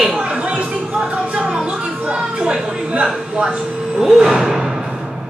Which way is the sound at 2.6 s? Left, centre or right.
Right.